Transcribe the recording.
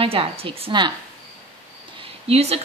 My dad takes a nap. Use a